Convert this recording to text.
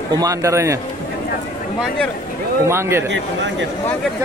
Kumaandaranya. Kumanggir. Kumanggir.